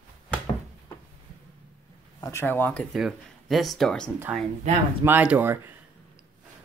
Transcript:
I'll try walking through this door sometime. That one's my door.